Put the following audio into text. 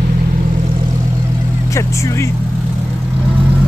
Quelle tuerie!